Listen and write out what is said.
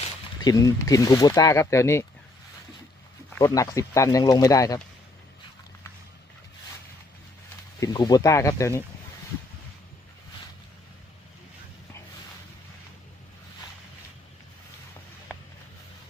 ถิ่นคูโบต้าครับแถวนี้ รถหนัก10 ตันยังลงไม่ได้ครับ ถิ่นคูโบต้าครับแถวนี้